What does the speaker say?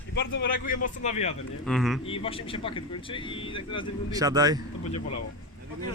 I bardzo reaguje mocno na wiatr, nie? Mhm. I właśnie mi się pakiet kończy i jak teraz nie wyląduję, Siadaj. to będzie bolało.